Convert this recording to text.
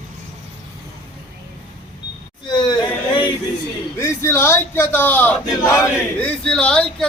బీసీల ఐక్యత, బీసీల ఐక్యత.